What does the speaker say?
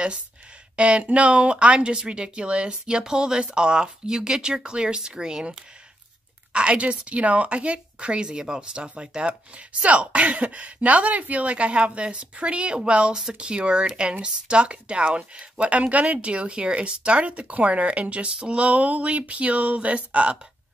And no, I'm just ridiculous. You pull this off, you get your clear screen. I just, you know, I get crazy about stuff like that. So now that I feel like I have this pretty well secured and stuck down, what I'm going to do here is start at the corner and just slowly peel this up.